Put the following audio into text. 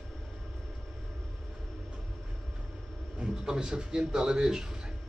Bo to tam jest zepchnięte, ale wiesz.